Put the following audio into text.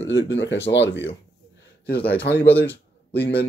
Didn't recognize a lot of you. These are the Haitani brothers, Leadman,